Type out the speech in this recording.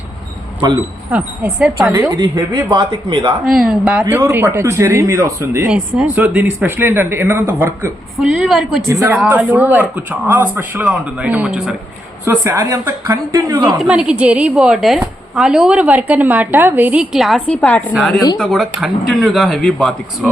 పళ్ళు. Yes sir, పళ్ళు. చూడండి, ఇది హెవీ బాతిక్ మీద, ప్యూర్ బాతిక్. పట్టు జరీ మీద వస్తుంది. Yes, sir. So దీని స్పెషల్ ఏంటంటే ఇన్నర్ అంతా work. Full work వచ్చింది sir, all over. Work చాలా స్పెషల్ గా ఉంటుంది ఐటమ్ వచ్చేసరికి. సో శారీ అంతా కంటిన్యూగా విత్ మనకి zari border, all over work అన్నమాట. Very classy pattern అండి. శారీ అంతా కూడా కంటిన్యూగా హెవీ బాతిక్స్ లో.